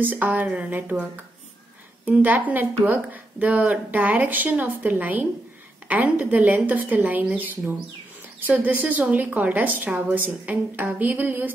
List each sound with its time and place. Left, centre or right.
0.0 s a woman's voice: right